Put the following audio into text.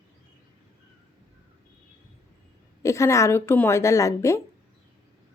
এখানে আরও একটু ময়দা লাগবে।